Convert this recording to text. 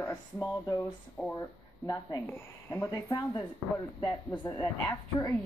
A small dose or nothing. And what they found was that after a